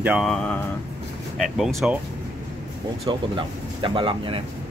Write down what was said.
Cho ẹt 4 số, 4 số côn tự động 135 nha anh em.